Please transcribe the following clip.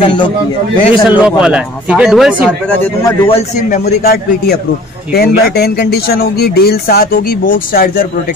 Face unlock वाला है, ठीक है। डुअल सिम का दे दूंगा, dual SIM, memory card, PT approve, 10 by 10 condition होगी, डील साथ होगी, box charger protect.